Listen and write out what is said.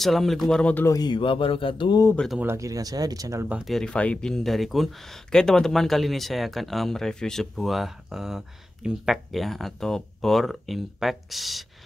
Assalamualaikum warahmatullahi wabarakatuh. Bertemu lagi dengan saya di channel Bahtiar Rifai bin Darikun. Oke teman-teman, kali ini saya akan mereview sebuah impact ya, atau bor impact.